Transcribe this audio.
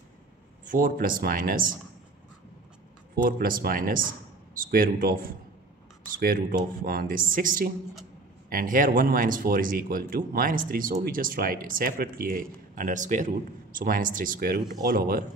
4 plus minus 4 plus minus square root of this 16, and here 1 minus 4 is equal to minus 3, so we just write it separately under square root. So minus 3 square root all over.